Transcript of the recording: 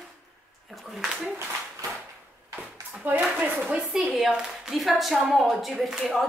Eccoli qui. Poi ho preso questi che li facciamo oggi perché oggi.